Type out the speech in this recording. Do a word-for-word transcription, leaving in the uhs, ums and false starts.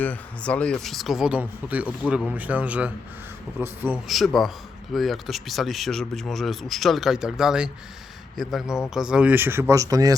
Zaleję wszystko wodą tutaj od góry, bo myślałem, że po prostu szyba. Tutaj jak też pisaliście, że być może jest uszczelka i tak dalej. Jednak no okazuje się chyba, że to nie jest.